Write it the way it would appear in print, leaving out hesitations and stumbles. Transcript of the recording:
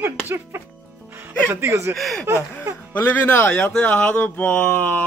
Acha, thik ase. Hoile bi na, yate aha toh ba,